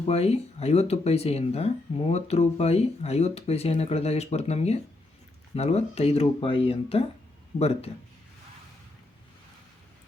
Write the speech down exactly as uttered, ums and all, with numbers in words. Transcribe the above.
ರೂಪಾಯಿ ಐವತ್ತು ಪೈಸೆಯಿಂದ ಮೂವತ್ತು ರೂಪಾಯಿ ಐವತ್ತು ಪೈಸೆಯನ್ನು ಕಳೆದಾಗ ಎಷ್ಟು ಬರುತ್ತೆ ನಮಗೆ? ನಲವತ್ತೈದು ರೂಪಾಯಿ ಅಂತ ಬರುತ್ತೆ.